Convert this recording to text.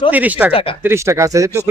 30 টাকা, 30 টাকা আছে। একটু।